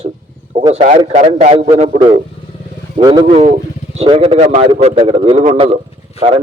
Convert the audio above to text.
ఒకసారి కరెంట్ ఆగిపోయినప్పుడు వెలుగు చీకటిగా మారిపోద్ది, అక్కడ వెలుగు ఉండదు. కరెంట్.